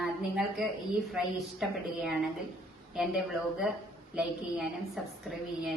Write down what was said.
നിങ്ങൾക്ക് ഈ ഫ്രൈ ഇഷ്ടപ്പെടുകയാണെങ്കിൽ എന്റെ വ്ലോഗ് ലൈക്ക് ചെയ്യാനും സബ്സ്ക്രൈബ് ചെയ്യാനും.